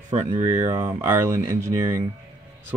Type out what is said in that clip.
Front and rear Ireland Engineering.